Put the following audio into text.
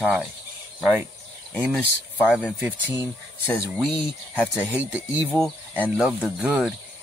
High, right? Amos 5:15 says we have to hate the evil and love the good.